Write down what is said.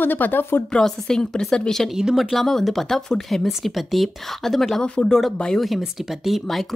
வந்து பார்த்தா food processing, preservation, இது மட்டும் இல்லாமல் வந்து பார்த்தா ஃபுட் கெமிஸ்ட்ரி பற்றி, அது மட்டும் இல்லாமல் ஃபுட்டோட பயோ கெமிஸ்ட்ரி பற்றி, மைக்ரோ.